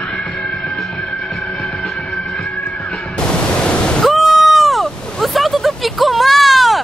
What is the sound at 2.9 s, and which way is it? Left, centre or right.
Music, centre.